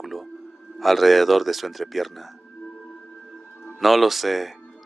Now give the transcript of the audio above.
Alrededor de su entrepierna. No lo sé.